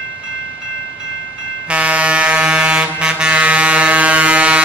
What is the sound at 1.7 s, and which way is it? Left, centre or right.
Air horn, right.